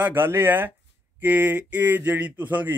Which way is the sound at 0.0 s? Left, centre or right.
Right.